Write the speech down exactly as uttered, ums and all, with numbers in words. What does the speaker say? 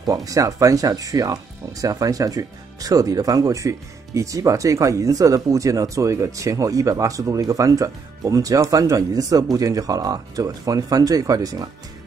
往下翻下去啊，往下翻下去，彻底的翻过去，以及把这一块银色的部件呢做一个前后一百八十度的一个翻转。我们只要翻转银色部件就好了啊，这个翻翻这一块就行了。